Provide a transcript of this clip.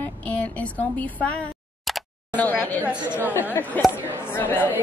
And it's gonna be fine. So we're at the restaurant.